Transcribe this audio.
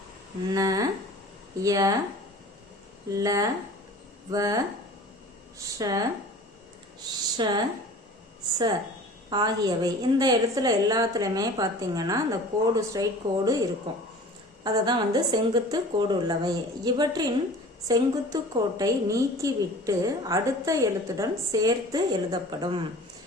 ந, ய, ல, வ, ஷ, ஷ, ச ஆகியவை. இந்த எழுத்துல எல்லாத்துலேயுமே பார்த்தீங்கன்னா இந்த கோடு, ஸ்ட்ரைட் கோடு இருக்கும். அதை தான் வந்து செங்குத்து கோடு உள்ளவை. இவற்றின் செங்குத்து கோட்டை நீக்கிவிட்டு அடுத்த எழுத்துடன் சேர்த்து எழுதப்படும்.